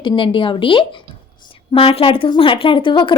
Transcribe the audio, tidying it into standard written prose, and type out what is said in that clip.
పెట్టిందండి ఆవిడ. మాట్లాడుతూ మాట్లాడుతూ ఒక.